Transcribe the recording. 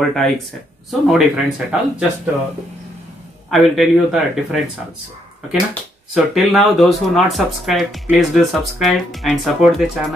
Voltaic cell. So no difference at all. Just I will tell you the difference also. Okay na? So till now, those who not subscribe, please do subscribe and support the channel.